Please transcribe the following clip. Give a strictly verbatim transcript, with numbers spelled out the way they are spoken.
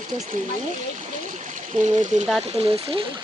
వచ్చేస్తుంది. మేము దీన్ని దాటుకునేసి.